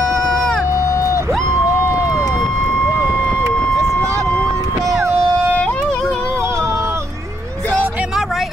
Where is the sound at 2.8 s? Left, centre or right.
Left.